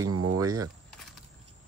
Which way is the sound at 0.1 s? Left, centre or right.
Right.